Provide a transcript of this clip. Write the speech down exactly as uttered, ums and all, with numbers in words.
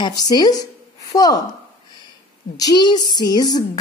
F says F. G says G.